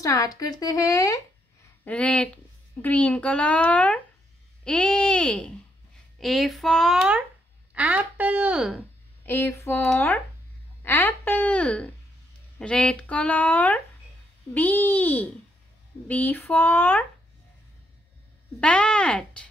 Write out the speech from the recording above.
Start करते हैं। Red, green colour, A, A for apple, A for apple. Red colour, B, B for bat.